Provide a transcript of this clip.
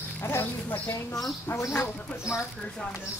I'd have to use my cane now. I would have to put markers on this.